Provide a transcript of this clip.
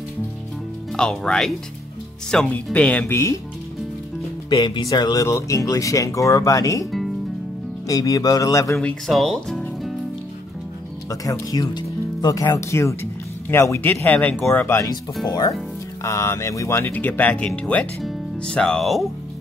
All right, so meet Bambi. Bambi's our little English Angora bunny, maybe about 11 weeks old. Look how cute, look how cute. Now, we did have Angora bunnies before, and we wanted to get back into it. So,